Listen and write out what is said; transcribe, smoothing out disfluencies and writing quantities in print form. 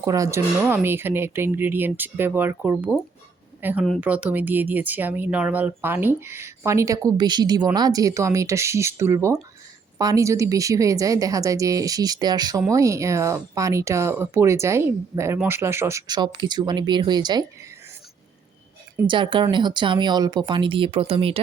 করার জন্য আমি এখানে একটা ইনগ্রেডিয়েন্ট ব্যবহার করব। এখন প্রথমে দিয়ে দিয়েছি আমি নর্মাল পানি। পানিটা খুব বেশি দিব না, যেহেতু আমি এটা শীষ তুলব। পানি যদি বেশি হয়ে যায়, দেখা যায় যে শীষ দেওয়ার সময় পানিটা পড়ে যায়, মশলা সব কিছু মানে বের হয়ে যায়, যার কারণে হচ্ছে আমি অল্প পানি দিয়ে প্রথমে এটা।